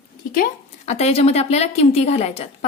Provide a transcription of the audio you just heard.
ठीक आहे. आता याच्यामध्ये आपल्याला किमती घालायच्यात.